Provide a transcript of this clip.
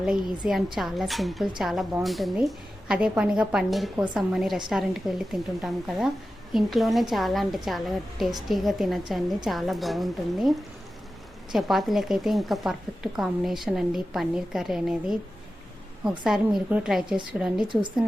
Easy and చాలా simple, చాలా బాగుంటుంది. అదే పనిగా పన్నీర్ కోసం అని రెస్టారెంట్కి వెళ్ళి తింటుంటాం కదా, ఇంట్లోనే చాలా అంటే చాలా టేస్టీగా తినచ్చండి, చాలా బాగుంటుంది. చపాతీలకైతే ఇంకా పర్ఫెక్ట్ కాంబినేషన్ అండి పన్నీర్ కర్రీ అనేది. ఒకసారి మీరు కూడా ట్రై చేసి చూడండి. చూస్తున్న.